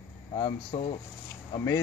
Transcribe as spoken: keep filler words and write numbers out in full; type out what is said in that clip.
I am so amazed.